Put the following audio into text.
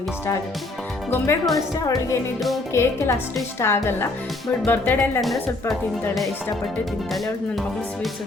ಇಷ್ಟ ಆಗುತ್ತೆ. ಗೊಂಬೆಗೂ ಅಷ್ಟೇ, ಅವಳಿಗೆ ಏನಿದ್ರು ಕೇಕೆಲ್ಲ ಅಷ್ಟು ಇಷ್ಟ ಆಗಲ್ಲ. ಬಟ್ ಬರ್ತಡೇಲಿ ಅಂದರೆ ಸ್ವಲ್ಪ ತಿಂತಾಳೆ, ಇಷ್ಟಪಟ್ಟೆ ತಿಂತಾಳೆ ಅವಳು. ನನ್ನ ಮಗಳು ಸ್ವೀಟ್ಸ್.